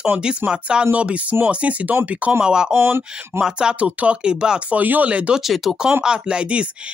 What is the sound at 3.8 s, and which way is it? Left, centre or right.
Speech, right.